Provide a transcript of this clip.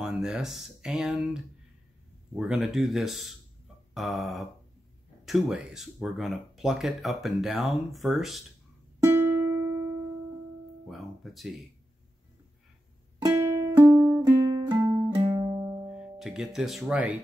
On this, and we're going to do this two ways. We're going to pluck it up and down first. Well, let's see. To get this right,